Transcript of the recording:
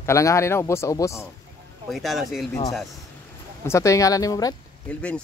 Kalangahan ni na ubos sa ubos. Oh. Pangita lang si Elvin Sas. Unsa to yung ngalan nimo, Brad? Elvin.